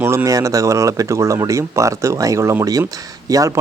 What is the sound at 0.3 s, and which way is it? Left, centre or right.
Speech, right.